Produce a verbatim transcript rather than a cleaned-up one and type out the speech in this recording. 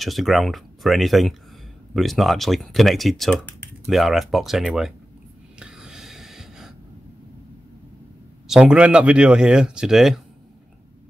Just a ground for anything, but it's not actually connected to the R F box anyway. So I'm gonna end that video here today.